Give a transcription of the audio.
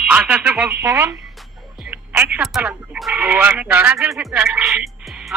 আস্তে আস্তে কখন? এক সপ্তাহ লাগবে। ও আচ্ছা। কাজের ক্ষেত্রে আসছি।